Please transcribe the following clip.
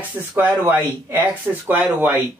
X square y, x square y।